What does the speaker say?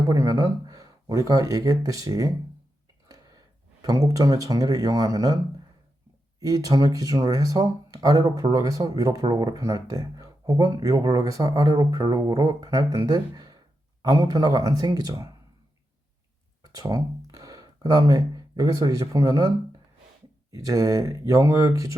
해버리면은 우리가 얘기했듯이 변곡점의 정의를 이용하면은 이 점을 기준으로 해서 아래로 볼록에서 위로 볼록으로 변할 때 혹은 위로 볼록에서 아래로 볼록으로 변할 때인데 아무 변화가 안 생기죠. 그쵸? 그 다음에 여기서 이제 보면은 이제 0을 기준